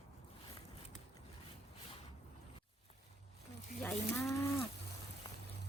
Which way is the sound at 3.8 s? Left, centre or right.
Centre.